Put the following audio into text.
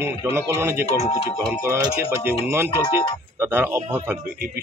জনকল্যাণে যে কর্মসূচি গ্রহণ করা হয়েছে বা যে উন্নয়ন চলছে তার ধারা অব্যাহত থাকবে। এই।